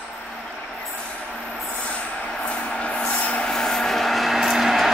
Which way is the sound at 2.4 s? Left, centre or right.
Centre.